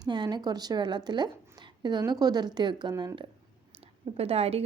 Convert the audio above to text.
ഞാൻ കുറച്ച് വെള്ളത്തിൽ ഇതൊന്ന് കുതിർത്തി വെക്കുന്നുണ്ട്. ഇപ്പോൾ ഇത് അരി.